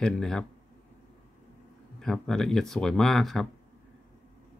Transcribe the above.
10 นะครับ ครับรายละเอียดสวยมากครับ